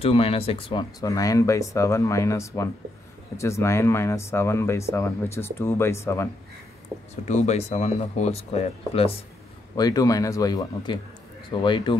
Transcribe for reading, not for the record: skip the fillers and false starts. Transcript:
X2 minus x1, so 9 by 7 minus 1, which is 9 minus 7 by 7, which is 2 by 7. So 2 by 7 the whole square plus y2 minus y1. Okay, so y2.